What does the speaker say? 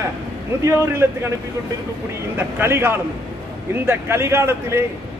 முதியோர் இல்லத்துக்கு அனுப்பி கொண்டிருக்கக்கூடிய இந்த கலிகாலம், இந்த கலிகாலத்திலே.